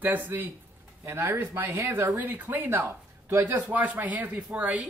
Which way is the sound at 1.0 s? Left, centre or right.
Right.